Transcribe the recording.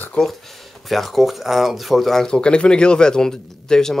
Gekocht. Of ja, gekocht, op de foto aangetrokken. En ik vind het heel vet, want het heeft zeg maar.